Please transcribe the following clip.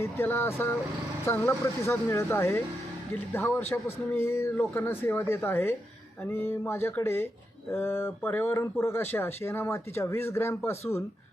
त्याला असा चांगला प्रतिसाद मिळत आहे. गेली 10 वर्षापासून मी लोकांना सेवा देत आहे आणि माझ्याकडे पर्यावरणपूरक अशा शेणामातीच्या 20 ग्रॅमपासून.